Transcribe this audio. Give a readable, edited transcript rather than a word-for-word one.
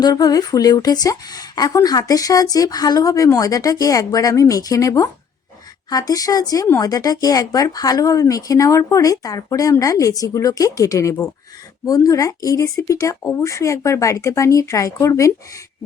সুন্দরভাবে ফুলে উঠেছে। এখন হাতের সাহায্যে ভালোভাবে ময়দাটাকে একবার আমি মেখে নেব। হাতের সাহায্যে ময়দাটাকে একবার ভালোভাবে মেখে নেওয়ার পরে তারপরে আমরা লেচিগুলোকে কেটে নেব। বন্ধুরা, এই রেসিপিটা অবশ্যই একবার বাড়িতে বানিয়ে ট্রাই করবেন।